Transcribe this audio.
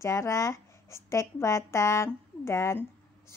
Cara stek batang dan.